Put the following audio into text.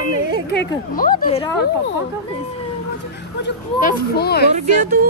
एक एक तेरा और पापा का। That's four. कर गया तू।